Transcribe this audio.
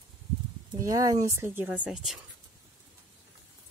Я не следила за этим.